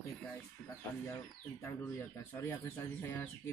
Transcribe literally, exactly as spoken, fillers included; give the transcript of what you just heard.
Oke guys, kita akan yang kencang dulu ya guys. Sorry ya guys, tadi saya skip.